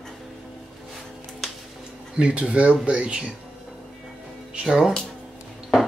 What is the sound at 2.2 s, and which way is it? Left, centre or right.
Speech, right.